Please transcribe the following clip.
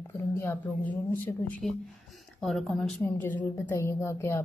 करूँगी। आप लोग ज़रूर मुझसे पूछिए और कमेंट्स में मुझे ज़रूर बताइएगा कि आप।